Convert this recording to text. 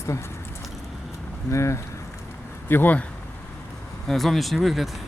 Не його зовнішній вигляд.